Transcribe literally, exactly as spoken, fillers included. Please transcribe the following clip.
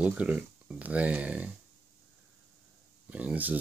Look at it there. I mean, this is